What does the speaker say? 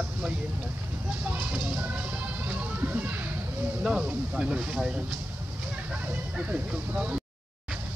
No.